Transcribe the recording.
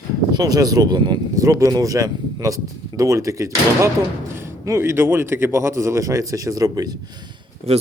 Що вже зроблено? Зроблено вже у нас доволі таки багато. Ну і доволі таки багато залишається ще зробити. Ви